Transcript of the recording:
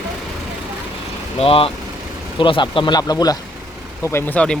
รอโทรศัพท์ก่อน มารับแล้วบุล่ะ โทรไปมื้อเช้านี้